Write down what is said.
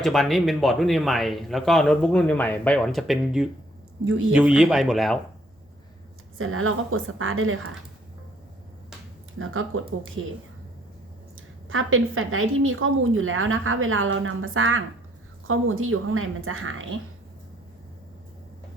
ปัจจุบันนี้เมนบอร์ดรุ่นใหม่ๆแล้วก็โน้ตบุ๊กรุ่นใหม่ๆ BIOS จะเป็น UEFI UEFI หมดแล้ว เสร็จแล้วเราก็กด start ได้เลยค่ะ แล้วก็กดโอเค ถ้าเป็นแฟลชไดรฟ์ที่มีข้อมูลอยู่แล้วนะคะ เวลาเรานำมาสร้างข้อมูลที่อยู่ข้างในมันจะหาย